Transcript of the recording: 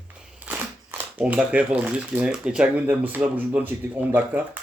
10 dakika yapalım biz. Yine geçen gün de mısır abur cuburlarını çektik 10 dakika.